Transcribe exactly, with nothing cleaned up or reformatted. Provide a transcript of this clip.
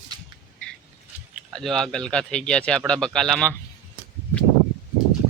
જો આ ગલકા થઈ ગયા છે આપણા બકાલામાં.